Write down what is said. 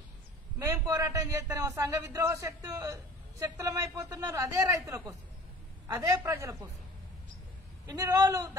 మేం పోరాటం చేస్తేనేమో సంఘ విద్రోహ శక్తులమైపోతున్నారు. అదే రైతుల కోసం, అదే ప్రజల కోసం. ఇన్ని రోజులు.